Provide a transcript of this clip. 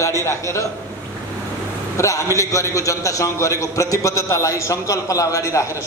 अगाडि राखेर र हामीले गरेको जनतासँग गरेको प्रतिबद्धतालाई, सङ्कल्पलाई अगाडि राखेर।